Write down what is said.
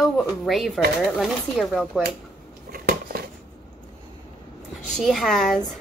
Raver, let me see her real quick. She has